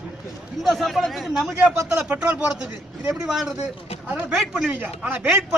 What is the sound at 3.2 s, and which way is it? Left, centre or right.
Speech, centre.